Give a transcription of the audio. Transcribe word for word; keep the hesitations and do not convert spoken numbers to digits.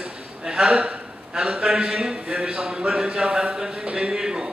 Health, health condition, there is some emergency of health condition, they need loan.